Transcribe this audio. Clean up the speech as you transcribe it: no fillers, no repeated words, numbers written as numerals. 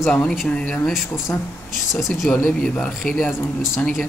زمانی که دیدمش گفتم چه سایت جالبیه. برای خیلی از اون دوستانی که.